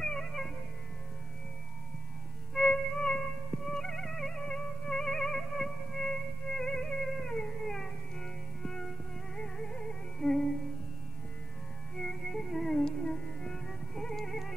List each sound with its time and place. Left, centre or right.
0.0 s music: centre
2.7 s music: centre
12.0 s music: centre